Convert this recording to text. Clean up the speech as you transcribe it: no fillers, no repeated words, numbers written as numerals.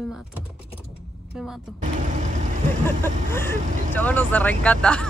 Me mato. Me mato. El chabón no se reencanta.